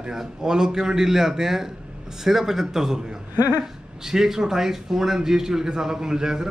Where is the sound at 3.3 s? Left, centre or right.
Right.